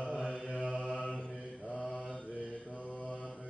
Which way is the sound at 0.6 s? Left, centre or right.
Left.